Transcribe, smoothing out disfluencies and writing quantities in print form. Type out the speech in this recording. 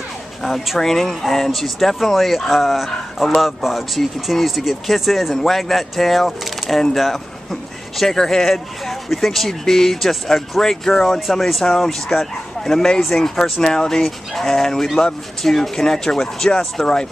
training, and she's definitely a love bug. She continues to give kisses and wag that tail and shake her head. We think she'd be just a great girl in somebody's home. She's got an amazing personality, and we'd love to connect her with just the right